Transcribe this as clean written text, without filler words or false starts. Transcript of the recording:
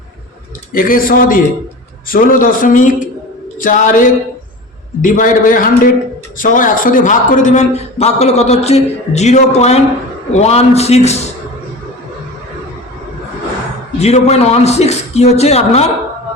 একে 100 দিয়ে 16.41 divide by 100, 100 দিয়ে ভাগ করে দেবেন। ভাগ করলে কত হচ্ছে? 0.16, 0.16 কী হচ্ছে আপনার?